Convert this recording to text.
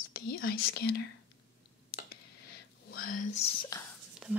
The eye scanner was the